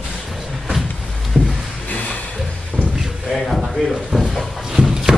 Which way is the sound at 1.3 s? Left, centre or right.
Right.